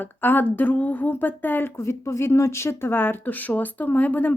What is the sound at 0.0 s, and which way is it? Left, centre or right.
Speech, left.